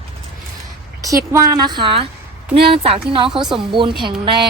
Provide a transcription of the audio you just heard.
คิดว่านะคะ เนื่องจากที่น้องเขาสมบูรณ์แข็งแร